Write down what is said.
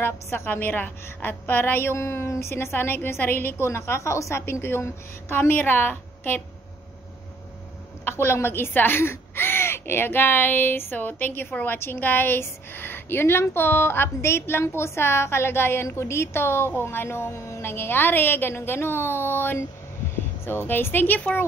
Sa camera. At para yung sinasanay ko yung sarili ko, nakakausapin ko yung camera kahit ako lang mag-isa. Kaya guys, so thank you for watching, guys. Yun lang po, update lang po sa kalagayan ko dito, kung anong nangyayari, ganun-ganon. So guys, thank you for